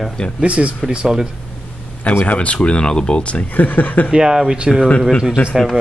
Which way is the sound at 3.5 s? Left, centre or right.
Left.